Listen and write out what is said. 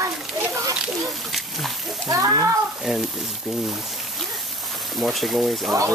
And it's beans. More chicken wings and